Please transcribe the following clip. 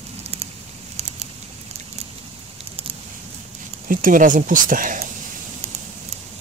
I tym razem puste.